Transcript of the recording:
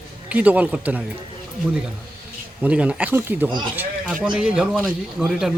কি দোকান করতেন আগে? মুদিখানা। মুদিখানা। এখন কি দোকান করছেন? এখন এই যে ঝাড়ু বানাচ্ছি ঘড়িটার।